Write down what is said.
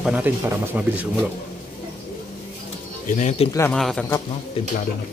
Pa natin para mas mabilis kumulo. Yun na yung timpla mga kasangkap, no? Timplado na.